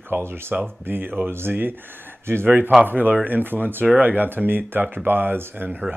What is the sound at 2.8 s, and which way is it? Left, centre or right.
Speech, right.